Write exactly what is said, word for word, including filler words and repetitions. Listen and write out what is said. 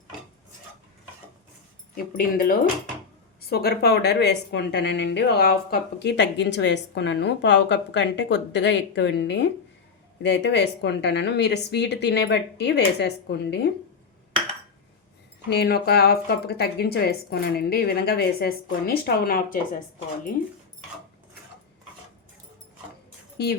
ఇప్పుడు ఇందులో sugar powder వేసుకుంటానండి. ఒక హాఫ్ కప్పుకి తగ్గించి వేసుకున్నాను, పావు కప్పు కంటే కొద్దిగా ఎక్కువండి. ఇదైతే వేసుకుంటాను. మీరు స్వీట్ తినే బట్టి వేసేసుకోండి. నేను ఒక హాఫ్ కప్పుకి తగ్గించి వేసుకున్నానండి. ఈ విధంగా వేసేసుకొని స్టవ్ ఆఫ్ చేసేసుకోవాలి. ఈ.